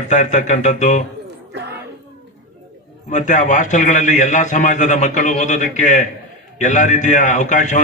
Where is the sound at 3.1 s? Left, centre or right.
Left.